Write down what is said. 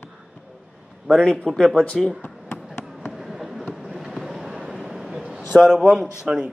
બરણી ફૂટે પછી સર્વમ ક્ષણિક.